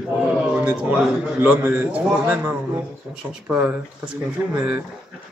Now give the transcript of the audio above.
Honnêtement, l'homme est toujours le même, hein, on ne change pas parce qu'on joue, mais.